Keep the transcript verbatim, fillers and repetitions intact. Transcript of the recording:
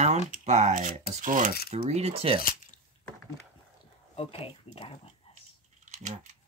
Down by a score of three to two. Okay, we gotta win this. Yeah.